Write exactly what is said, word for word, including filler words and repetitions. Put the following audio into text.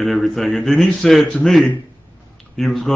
And everything. And then he said to me, he was going.